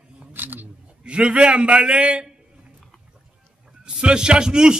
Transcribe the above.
Je vais emballer ce chache-mousse.